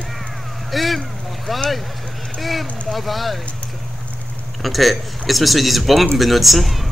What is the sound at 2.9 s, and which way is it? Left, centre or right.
Speech, centre.